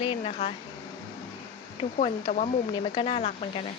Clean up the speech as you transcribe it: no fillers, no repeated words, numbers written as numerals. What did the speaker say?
ล่นนะคะ ทุกคนแต่ว่ามุมนี้มันก็น่ารักเหมือนกันนะ